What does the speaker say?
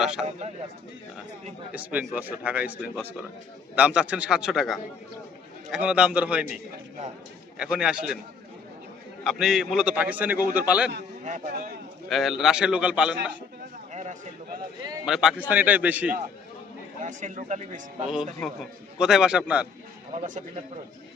Spring কস, Dhaka spring কস করা। দাম চাচ্ছেন 700 টাকা। এখনো দাম দর হয়নি, এখনই আসলেন। আপনি মূলত পাকিস্তানি কবুতর পালেন? রাজশাহী লোকাল পালেন না? মানে পাকিস্তানিটাই বেশি। ও, কোথায় বাসা আপনার? আমার বাসা বিনোদপুর।